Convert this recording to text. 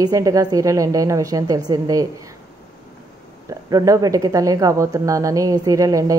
రీసెంట్గా serial end అయిన విషయం తెలిసిందే. రెండో బిడ్డకి తల్లి కాబోతున్నానని సీరియల్ ఎండ్.